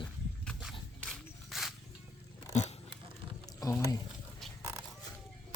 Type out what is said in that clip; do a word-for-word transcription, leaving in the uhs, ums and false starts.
โอ้ย